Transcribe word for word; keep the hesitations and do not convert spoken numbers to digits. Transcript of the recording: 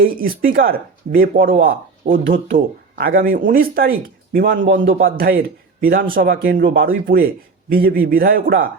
এই স্পিকার বেপরোয়া, অধ্যত্ত। আগামী উনিশ তারিখ বিমান বন্দ্যোপাধ্যায়ের বিধানসভা কেন্দ্র বারুইপুরে বিজেপি বিধায়করা।